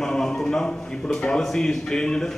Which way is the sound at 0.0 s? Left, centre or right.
Centre.